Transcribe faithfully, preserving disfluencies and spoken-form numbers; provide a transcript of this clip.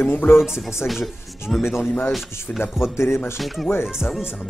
Mon blog, c'est pour ça que je, je me mets dans l'image, que je fais de la prod télé, machin et tout. Ouais, ça oui, c'est un